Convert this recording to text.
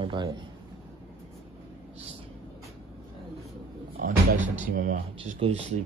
About it. I'll try some tea, Mama. Just go to sleep.